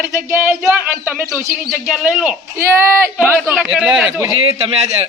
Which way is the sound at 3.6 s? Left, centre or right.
Centre.